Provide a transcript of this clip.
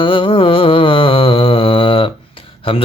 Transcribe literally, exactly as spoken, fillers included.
Hamzah.